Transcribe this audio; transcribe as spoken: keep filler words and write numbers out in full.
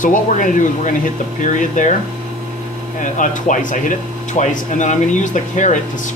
So what we're gonna do is we're gonna hit the period there uh, twice. I hit it twice, and then I'm gonna use the caret to